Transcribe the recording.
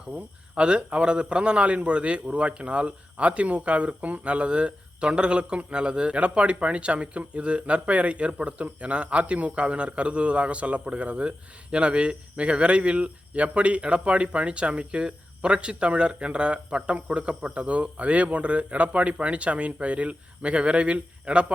அது அவரது பிறந்த நாளின் பொழுதே உருவாக்கினால் அதிமுகவிற்கும் நல்லது, தொண்டர்களுக்கும் நல்லது, எடப்பாடி பழனிசாமிக்கும் இது நற்பெயரை ஏற்படுத்தும் என அதிமுகவினர் கருதுவதாக சொல்லப்படுகிறது. எனவே மிக விரைவில் எப்படி எடப்பாடி பழனிசாமிக்கு புரட்சி தமிழர் என்ற பட்டம் கொடுக்கப்பட்டதோ அதே போன்று எடப்பாடி பழனிசாமியின் பெயரில் மிக விரைவில் எடப்பாடி